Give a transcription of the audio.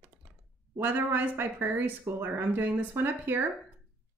Weatherwise by Prairie Schooler. I'm doing this one up here.